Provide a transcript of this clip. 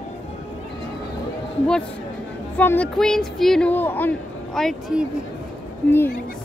What's from the Queen's funeral on ITV News.